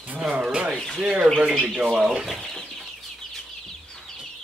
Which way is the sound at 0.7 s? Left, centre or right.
Centre.